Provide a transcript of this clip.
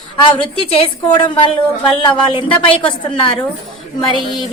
ఆ వృత్తి చేసుకోవడం వల్ల వాళ్ళు ఎంత పైకి వస్తున్నారు. మరి ఈ